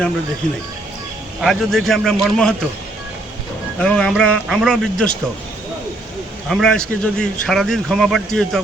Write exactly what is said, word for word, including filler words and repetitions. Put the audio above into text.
আমরা দেখি নাই। আজও দেখে আমরা মর্মাহত এবং আমরা আমরাও বিধ্বস্ত। আমরা আজকে যদি সারাদিন ক্ষমা প্রার্থী হইতাম।